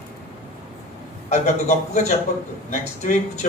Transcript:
అది పెద్ద గొప్పగా చెప్పొద్దు. Next week.